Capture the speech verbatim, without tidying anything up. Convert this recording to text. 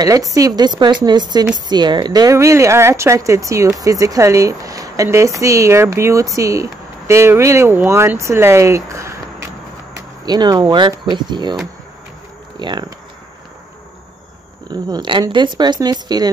Let's see if this person is sincere. They really are attracted to you physically, and they see your beauty. They really want to, like, you know, work with you. Yeah. Mm-hmm. And this person is feeling